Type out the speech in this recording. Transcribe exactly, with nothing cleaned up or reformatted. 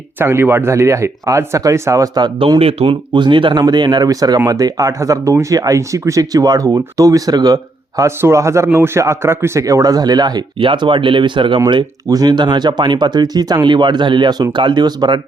चांगली वाढ झालेली आहे. आज सकाळी सहा वाजता दौंड येथून उजनी धरणामध्ये येणाऱ्या विसर्गामध्ये आठ हजार दोनशे ऐंशी क्युसेकची वाढ होऊन तो विसर्ग हा सोळा हजार नऊशे अकरा क्युसेक एवढा झालेला आहे. याच वाढलेल्या विसर्गामुळे उजनी धरणाच्या पाणी पातळीत ही चांगली वाढ झालेली असून काल दिवसभरात.